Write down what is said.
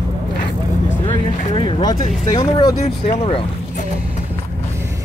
Stay right here, stay right here. Stay on the rail, dude. Stay on the rail.